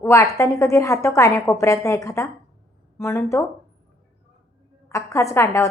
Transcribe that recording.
वाटताना कधी राहतो कान्याकोपऱ्यात एखादा, म्हणून तो अख्खाच कांदा.